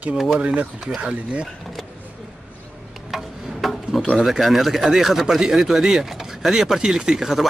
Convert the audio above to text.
كيما وريناكم كيف حليناه. الموتور هذاك يعني هذاك هذه خاطر partie ريتو هذه partie électrique خاطر.